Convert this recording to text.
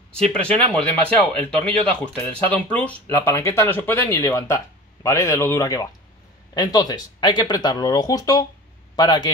Si presionamos demasiado el tornillo de ajuste del Saddom Plus, la palanqueta no se puede ni levantar, ¿vale? De lo dura que va. Entonces, hay que apretarlo lo justo para que